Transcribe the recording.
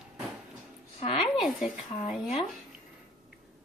Hi, Hezekiah.